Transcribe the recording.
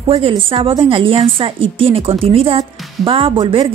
Juegue el sábado en Alianza y tiene continuidad, va a volver.